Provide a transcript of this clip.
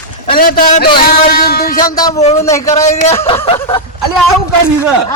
અરે તારા ડોહી મરી ગઈ ને તું શેમ તાર બોળું નહીં કરાવી રહ્યા? અલે આવું કર્યું છે.